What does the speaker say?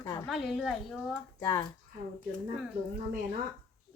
ค่ะ เขามาเรื่อยๆอยู่ จ้า เข้าจนนับหลงเนาะแม่เนาะ